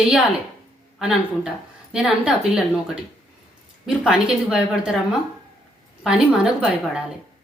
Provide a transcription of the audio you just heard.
చెయ్యాలి అని అనుకుంటా. నేను అంటా పిల్లలను ఒకటి, మీరు పనికి ఎందుకు భయపడతారమ్మా? పని మనకు భయపడాలి.